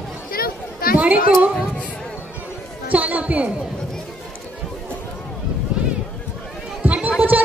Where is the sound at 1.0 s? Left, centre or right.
Right.